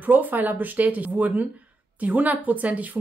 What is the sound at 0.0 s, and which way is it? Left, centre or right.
Speech, right.